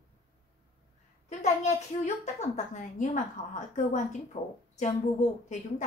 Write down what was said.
Chúng ta nghe khiêu giúp tất tần tật này, nhưng mà họ hỏi cơ quan chính phủ 정부부 thì chúng ta.